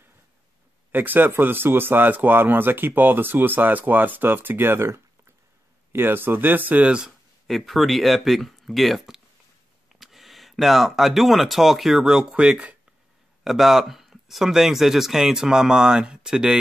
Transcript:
Except for the Suicide Squad ones. I keep all the Suicide Squad stuff together. Yeah, so this is a pretty epic gift. Now, I do want to talk here real quick about some things that just came to my mind today.